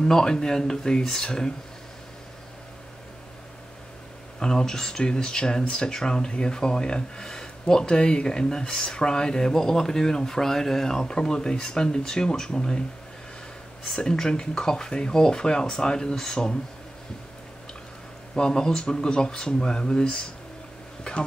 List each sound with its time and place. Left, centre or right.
0.0 s speech: centre
4.4 s speech: centre
13.9 s speech: centre
18.3 s speech: left